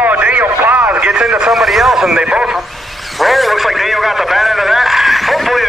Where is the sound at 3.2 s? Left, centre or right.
Centre.